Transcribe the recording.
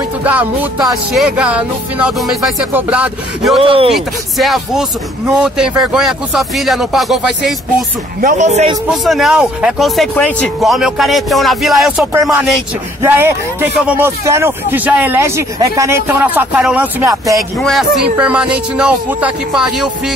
Muito da multa chega, no final do mês vai ser cobrado. E outra fita, cê é avulso, não tem vergonha com sua filha, não pagou, vai ser expulso. Não vou ser expulso não, é consequente, igual meu canetão na vila eu sou permanente. E aí, quem que eu vou mostrando que já elege, é canetão na sua cara, eu lanço minha tag. Não é assim permanente não, puta que pariu, filho.